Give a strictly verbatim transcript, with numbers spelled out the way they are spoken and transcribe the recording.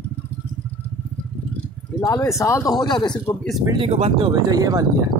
लाल भाई साल तो हो गया इसको, इस बिल्डिंग को बनते हुए जो ये वाली है।